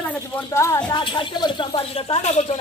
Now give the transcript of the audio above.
தங்கச்சி போனதா நான் கஷ்டப்பட்டு சம்பாதிக்கிறேன் தாண்டா.